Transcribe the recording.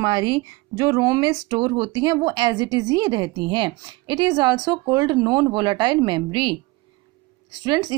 हमारी जो रोम में स्टोर होती हैं वो as it is ही रहती हैं। It is also called non volatile memory. Students,